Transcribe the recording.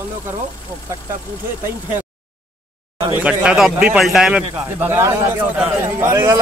करो और कट्टा पूछो तई फेंक। कट्टा तो अब भी पलटा है मैं।